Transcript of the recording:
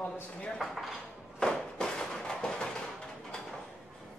All this in here.